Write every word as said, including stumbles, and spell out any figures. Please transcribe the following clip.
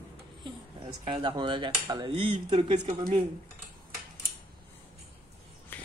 Aí os caras da Honda já falam, ih, trocou escapamento.